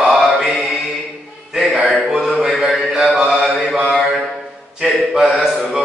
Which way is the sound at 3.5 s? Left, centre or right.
Centre.